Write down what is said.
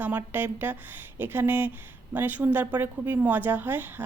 Summer টাইমটা এখানে মানে সন্ধ্যার পরে খুবই মজা হয়।